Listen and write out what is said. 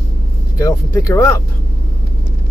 Let's go off and pick her up.